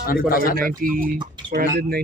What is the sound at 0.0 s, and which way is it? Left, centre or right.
Speech, left.